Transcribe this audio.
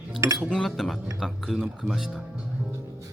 소금 라떼 맛, 딱 그 맛이다.